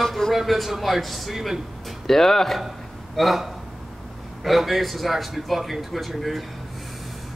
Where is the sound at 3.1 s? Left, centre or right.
Centre.